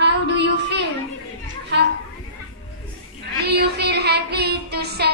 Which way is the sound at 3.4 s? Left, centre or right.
Right.